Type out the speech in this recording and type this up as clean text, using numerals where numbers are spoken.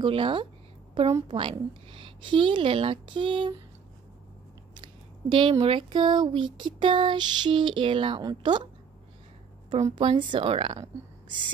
Singular perempuan. He lelaki, they mereka, we kita, she ialah untuk perempuan seorang.